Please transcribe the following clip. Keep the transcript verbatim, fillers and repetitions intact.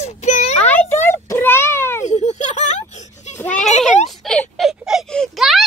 I told prank. Parents. Guys.